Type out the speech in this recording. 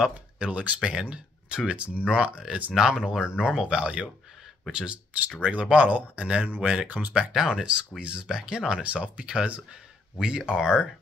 Up, it'll expand to its nominal or normal value, which is just a regular bottle. And then when it comes back down, it squeezes back in on itself because we are